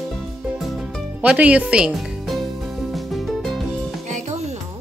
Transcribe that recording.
What do you think? I don't know.